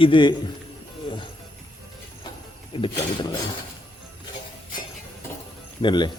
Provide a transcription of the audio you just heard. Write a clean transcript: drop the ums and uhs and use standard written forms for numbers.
ഇത് എടുക്കാൻ കിട്ടണല്ലേ, ഇതല്ലേ?